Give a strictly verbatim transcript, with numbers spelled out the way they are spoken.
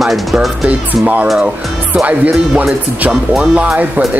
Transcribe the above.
My birthday tomorrow, so I really wanted to jump on live, but